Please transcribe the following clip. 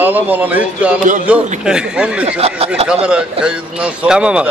Sağlam olan hiçbir anımız yok. Onun için kamera kaydından sonra. Tamam abi.